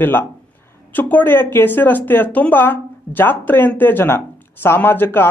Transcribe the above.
ಇಲ್ಲ. ಚಿಕ್ಕೋಡಿಯ ಕೆಸಿ ರಸ್ತೆಯ ತುಂಬ ಜಾತ್ರೆಯಂತೆ ಜನ. ಸಾಮಾಜಿಕ.